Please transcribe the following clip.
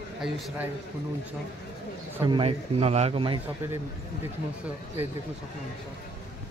आयुष राई हुनुहुन्छ। Mic नलागेको mic. सबैले देख्नु सक्नुहुन्छ।